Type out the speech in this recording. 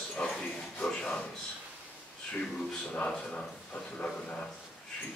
Of the Goswamis, Sri Rup Sanatana Bhatta Raghunath, Sri.